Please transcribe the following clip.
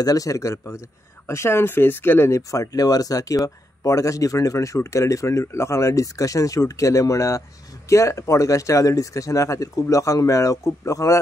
गजाल शेअर करपाक जाय. अशें हांवें फेस केलें न्ही फाटल्या वर्सा, किंवा podcast different different shoot केले, डिफरंट लोकां वांगडा डिस्कशन शूट केलें म्हणा, किंवा पॉडकास्टा खातीर डिस्कशना खातीर खूब लोकांक मेळ्ळो, खूब लोकां वांगडा.